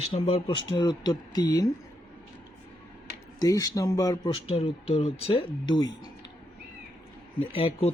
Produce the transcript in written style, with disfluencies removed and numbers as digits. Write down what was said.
নম্বর প্রশ্নের উত্তর 3। 23 নম্বর প্রশ্নের উত্তর হচ্ছে 2, 1 ও।